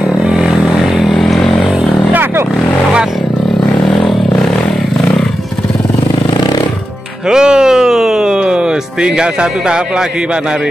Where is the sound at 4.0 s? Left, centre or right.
Centre.